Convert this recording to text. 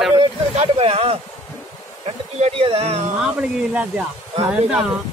காட்டு பையன் ரெண்டு தூக்கி அடிக்காத. மாப்பிளைக்கு இல்லாத்தியா?